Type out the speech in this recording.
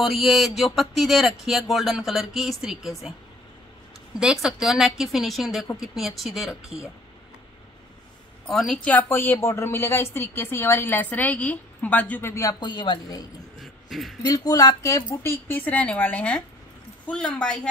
और ये जो पत्ती दे रखी है गोल्डन कलर की, इस तरीके से देख सकते हो। नेक की फिनिशिंग देखो कितनी अच्छी दे रखी है। और नीचे आपको ये बॉर्डर मिलेगा इस तरीके से, ये वाली लेस रहेगी, बाजू पे भी आपको ये वाली रहेगी। बिल्कुल आपके बुटीक पीस रहने वाले हैं। फुल लंबाई है।